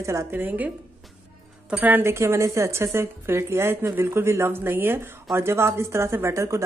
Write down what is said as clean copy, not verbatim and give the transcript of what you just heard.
चलाते रहेंगे। तो फ्रेंड देखिए, मैंने इसे अच्छे से फेंट लिया है, इसमें बिल्कुल भी लम्स नहीं है। और जब आप इस तरह से बैटर को